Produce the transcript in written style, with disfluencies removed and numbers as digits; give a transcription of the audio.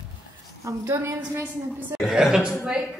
Ами то ние не сме си написали човек.